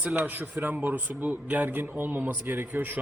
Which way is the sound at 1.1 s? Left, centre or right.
Right.